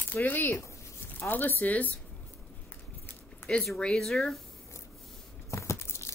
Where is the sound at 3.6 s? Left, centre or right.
Centre.